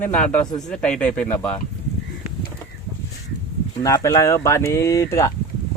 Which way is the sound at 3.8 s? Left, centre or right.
Centre.